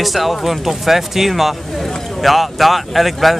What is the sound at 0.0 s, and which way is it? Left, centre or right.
Speech, centre.